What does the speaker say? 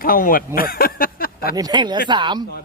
เข้าหมด หมด ตอนนี้แม่งเหลือสาม